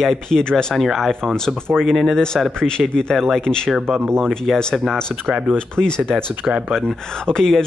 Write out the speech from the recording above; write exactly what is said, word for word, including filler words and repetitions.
I P address on your iPhone. So before we get into this, I'd appreciate if you hit that like and share button below, and if you guys have not subscribed to us, please hit that subscribe button. Okay, you guys.